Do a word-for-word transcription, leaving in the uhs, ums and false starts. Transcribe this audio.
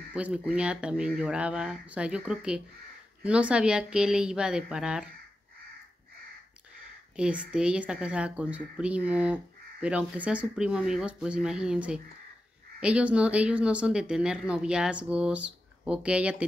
Pues mi cuñada también lloraba, o sea, yo creo que no sabía qué le iba a deparar. Este, ella está casada con su primo, pero aunque sea su primo, amigos, pues imagínense, ellos no, ellos no son de tener noviazgos o que haya tenido.